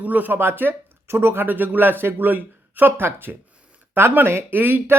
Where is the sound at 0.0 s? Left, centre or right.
Right.